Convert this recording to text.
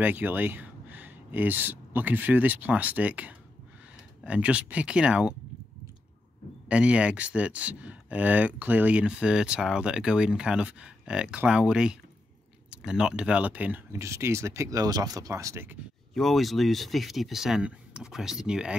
Regularly is looking through this plastic and just picking out any eggs that are clearly infertile, that are going kind of cloudy, they're not developing. You can just easily pick those off the plastic. You always lose 50% of crested newt eggs.